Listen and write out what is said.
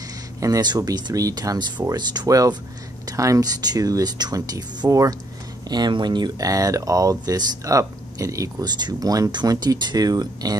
And this will be 3 times 4 is 12, times 2 is 24. And when you add all this up, it equals to 122.